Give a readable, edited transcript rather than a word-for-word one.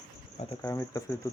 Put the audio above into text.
आता काय माहीत कसं येतो.